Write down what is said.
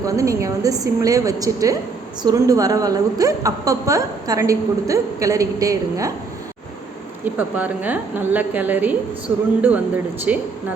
வந்து நீங்கள் வந்து சிம்லே வச்சுட்டு சுருண்டு வர அளவுக்கு அப்பப்போ கரண்டி கொடுத்து கிளறிக்கிட்டே இருங்க. இப்போ பாருங்கள், நல்லா கிளறி சுருண்டு வந்துடுச்சு.